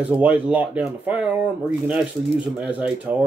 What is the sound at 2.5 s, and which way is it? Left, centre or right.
Speech, centre.